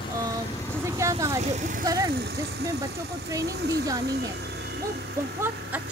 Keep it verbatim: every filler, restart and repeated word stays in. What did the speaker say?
जिसे क्या कहा जाए, उपकरण जिसमें बच्चों को ट्रेनिंग दी जानी है, वो बहुत।